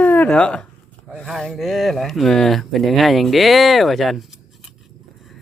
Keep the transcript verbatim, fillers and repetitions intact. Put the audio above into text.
เนาะ เขาให้ยังดีเลย เออเป็นยังไงอย่างเด้ว่าฉัน.